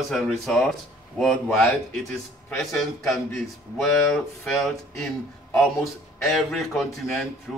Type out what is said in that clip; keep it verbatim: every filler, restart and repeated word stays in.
And resorts worldwide. Its presence can be well felt in almost every continent through.